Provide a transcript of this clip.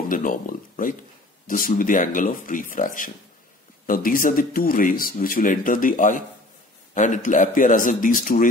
The normal, right? This will be the angle of refraction. Now these are the two rays which will enter the eye, and it will appear as if these two rays